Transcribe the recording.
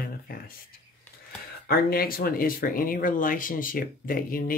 Manifest. Our next one is for any relationship that you need.